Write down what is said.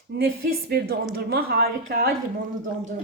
Nefis bir dondurma, harika limonlu dondurma.